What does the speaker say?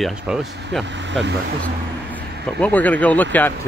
I suppose. Yeah, bed and breakfast. But what we're going to go look at